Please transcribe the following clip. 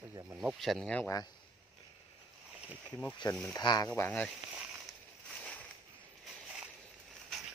Bây giờ mình múc sình nha các bạn. Cái múc sình mình tha các bạn ơi.